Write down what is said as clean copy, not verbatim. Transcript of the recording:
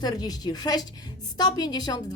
46 152.